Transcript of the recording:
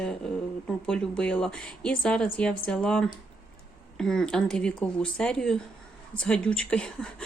Ну, полюбила. І зараз я взяла антивікову серію з гадючкою.